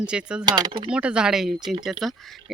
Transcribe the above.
चिंचेचं झाड खूप मोठं झाड आहे हे चिंचेचं.